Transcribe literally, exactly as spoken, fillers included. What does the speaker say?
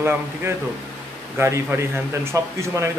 ঠিক আছে তো, গাড়ি ফাড়ি হ্যান ত্যান সব কিছু মানে আমি।